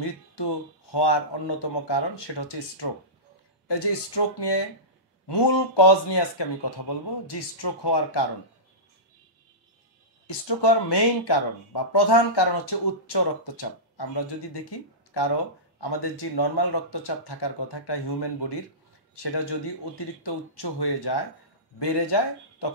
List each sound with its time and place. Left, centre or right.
0.0 s speech: left
10.2 s speech: left